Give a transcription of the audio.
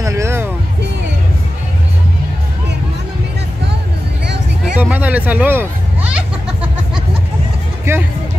En el video. Sí. Mi hermano mira todos los videos. Entonces mándale saludos. ¿Qué?